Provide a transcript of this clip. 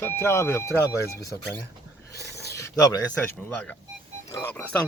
Trawa jest wysoka, nie? Dobra, jesteśmy, uwaga. Dobra, stan.